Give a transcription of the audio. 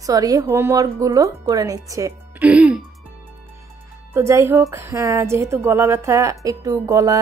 হোমওয়ার্কগুলো করে নিচ্ছে। তো যাই হোক, যেহেতু গলা ব্যথা, একটু গলা